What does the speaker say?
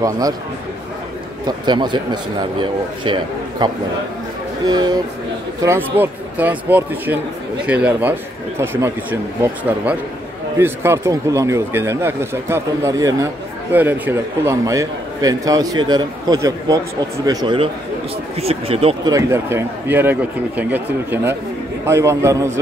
Hayvanlar temas etmesinler diye o şeye, kaplara. Transport için şeyler var. Taşımak için boxlar var. Biz karton kullanıyoruz genelde arkadaşlar. Kartonlar yerine böyle bir şeyler kullanmayı ben tavsiye ederim. Koca box 35 euro. İşte küçük bir şey. Doktora giderken, bir yere götürürken, getirirken hayvanlarınızı.